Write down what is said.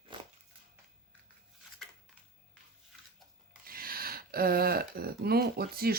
Ну, оці.